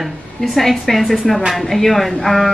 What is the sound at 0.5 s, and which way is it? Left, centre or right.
A woman's voice, centre.